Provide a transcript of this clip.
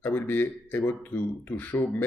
I will be able to show